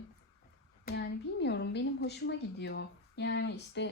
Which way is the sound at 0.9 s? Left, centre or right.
Left.